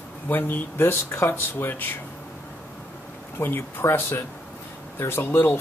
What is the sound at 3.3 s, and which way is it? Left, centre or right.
Speech, left.